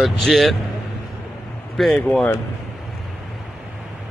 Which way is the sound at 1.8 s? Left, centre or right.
Centre.